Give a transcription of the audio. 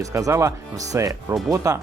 Сказала: все, робота.